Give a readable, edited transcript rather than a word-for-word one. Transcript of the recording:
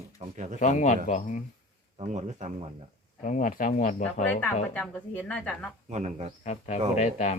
สองเทื่อก็ สองงวดบ่ สองงวดหรือสามงวดแล้ว สองงวดสามงวดบ่ แต่ผู้ใดตามประจำก็สิเห็นเนาะอาจารย์เนาะ งวดนั้นก็ ครับ ถ้าผู้ใดตาม